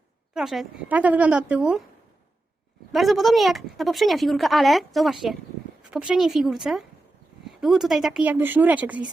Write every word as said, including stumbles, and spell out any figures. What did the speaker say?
Proszę, tak to wygląda od tyłu. Bardzo podobnie jak ta poprzednia figurka, ale zauważcie, w poprzedniej figurce był tutaj taki jakby sznureczek zwisał.